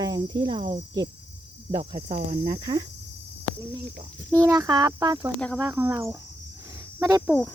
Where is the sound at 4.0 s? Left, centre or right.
Centre.